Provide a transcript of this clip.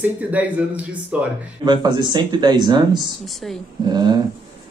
110 anos de história. Vai fazer 110 anos. Isso aí. É.